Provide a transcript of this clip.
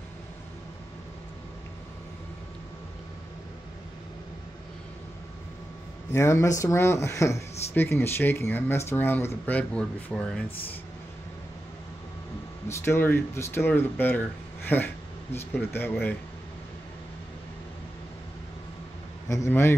Yeah, I messed around. Speaking of shaking, I messed around with a breadboard before, and it's the stiller the better. Just put it that way. It might.